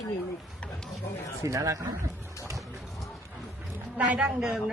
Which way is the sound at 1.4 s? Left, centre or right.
Right.